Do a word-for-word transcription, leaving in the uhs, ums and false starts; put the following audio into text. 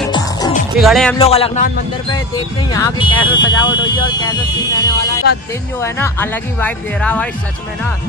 खड़े हम लोग अलखनाथ मंदिर पे, देखते हैं यहाँ की कैसे सजावट हुई है और कैसे सीन रहने वाला है। दिन जो है ना अलग ही वाइब दे रहा है भाई सच में ना।